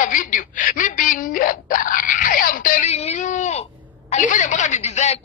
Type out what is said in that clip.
Video. Me being, I am telling you. Alifanya mpaka ni desire.